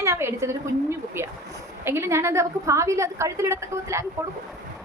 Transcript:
ഞാൻ മേടിച്ചത് ഒരു കുഞ്ഞു കുപ്പിയാണ്. എങ്കിലും ഞാനത് അവൾക്ക് ഭാവിയിൽ അത് കഴുത്തിലിടത്തക്ക വിധത്തിലാക്കി കൊടുക്കും.